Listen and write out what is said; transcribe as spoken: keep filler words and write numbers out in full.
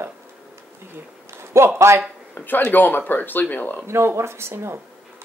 Thank you. Whoa, hi. I'm trying to go on my perch. Leave me alone. You know what? What if I say no?